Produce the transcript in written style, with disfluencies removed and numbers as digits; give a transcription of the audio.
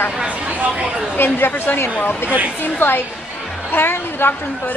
In the Jeffersonian world, because it seems like apparently the doctrines voted.